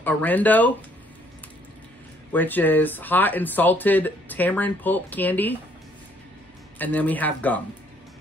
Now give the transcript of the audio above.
Orendo, which is hot and salted tamarind pulp candy. And then we have gum.